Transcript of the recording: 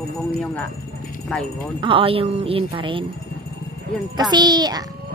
Bubong niyo nga plywood. Oo, yun pa rin. Yun pa. Kasi,